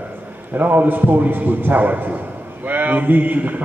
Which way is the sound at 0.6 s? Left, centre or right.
Right.